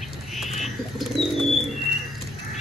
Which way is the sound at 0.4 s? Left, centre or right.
Centre.